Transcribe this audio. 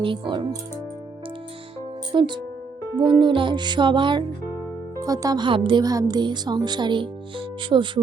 করব। তো বন্ধুরা, সবার কথা ভাবতে ভাবতে সংসারে শ্বশুর।